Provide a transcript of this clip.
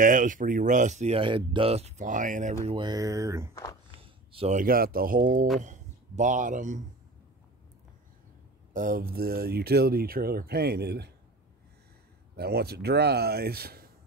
Yeah, it was pretty rusty. I had dust flying everywhere. And so I got the whole bottom of the utility trailer painted. Now once it dries,